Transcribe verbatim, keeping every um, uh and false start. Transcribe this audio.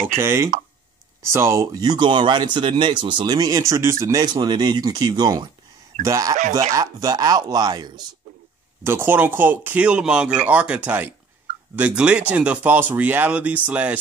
Okay. So you going right into the next one. So let me introduce the next one and then you can keep going. The the the outliers, the quote unquote Killmonger archetype, the glitch in the false reality slash.